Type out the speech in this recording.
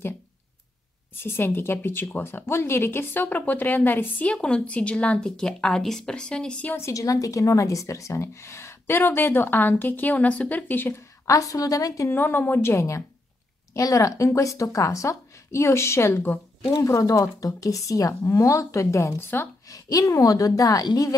Si sente che è appiccicosa, vuol dire che sopra potrei andare sia con un sigillante che ha dispersione, sia un sigillante che non ha dispersione. Però vedo anche che è una superficie assolutamente non omogenea. E allora in questo caso io scelgo un prodotto che sia molto denso in modo da livellare.